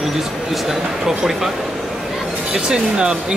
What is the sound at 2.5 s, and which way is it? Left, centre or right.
Speech, centre.